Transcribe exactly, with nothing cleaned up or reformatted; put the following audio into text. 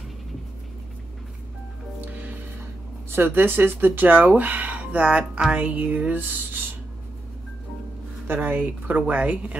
So this is the dough that I used, that I put away in